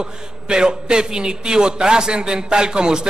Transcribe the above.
pero definitivo, trascendental, como usted.